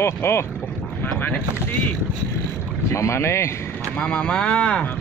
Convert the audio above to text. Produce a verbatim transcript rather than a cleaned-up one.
Oh, oh. Mamane Gusti. Mamane. Mama, mama.